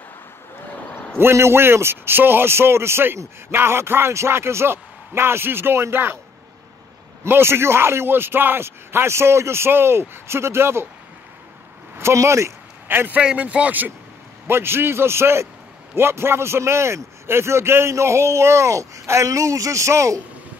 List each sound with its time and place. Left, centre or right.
1.1 s a man's voice: right
7.2 s a man's voice: right
12.0 s a man's voice: right
12.8 s a man's voice: right
13.2 s speech: centre
14.5 s a man's voice: right